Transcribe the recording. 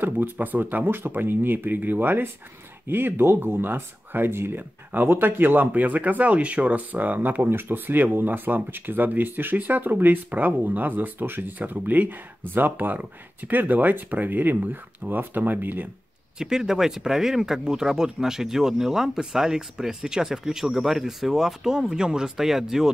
Будет способствовать тому, чтобы они не перегревались и долго у нас ходили. А вот такие лампы я заказал. Еще раз напомню, что слева у нас лампочки за 260 рублей, справа у нас за 160 рублей за пару. Теперь давайте проверим их в автомобиле. Теперь давайте проверим, как будут работать наши диодные лампы с AliExpress. Сейчас я включил габариты своего авто, в нем уже стоят диодные.